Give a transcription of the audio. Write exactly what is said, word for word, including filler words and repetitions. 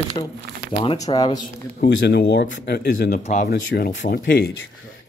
Donna Travis, who's in the Warwick, is in the Providence Journal front page.